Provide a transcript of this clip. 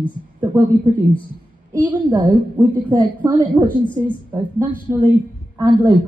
That will be produced, even though we've declared climate emergencies both nationally and locally.